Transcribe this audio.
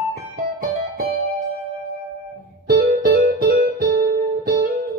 (no speech)